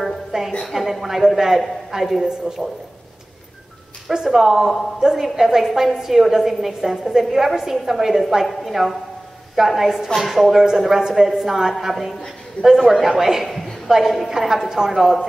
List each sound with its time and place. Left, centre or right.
0.3 s music: centre
0.7 s a woman's voice: centre
4.1 s a woman's voice: centre